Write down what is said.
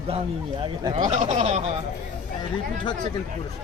Repeat হচ্ছে কিন্তু।